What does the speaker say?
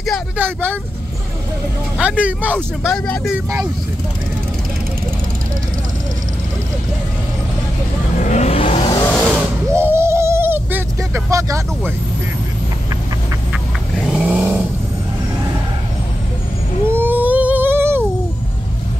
Got today, baby? I need motion, baby. I need motion. Woo, bitch, get the fuck out the way. Woo.